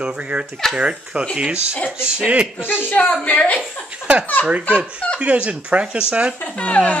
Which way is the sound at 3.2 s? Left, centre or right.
Left.